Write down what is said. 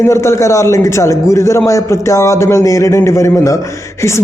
വെടിനിർത്തൽ കരാർ ലംഘിച്ചാൽ ഗുരുതരമായ പ്രത്യാഘാതങ്ങൾ നേരിടേണ്ടി വരുമെന്ന്.